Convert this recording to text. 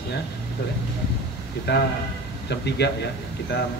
Ya, betul ya. Kita jam 3 ya, kita.